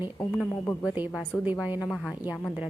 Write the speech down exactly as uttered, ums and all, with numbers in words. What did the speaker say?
ओम नमो भगवते वासुदेवाय नमः या मंत्राचा.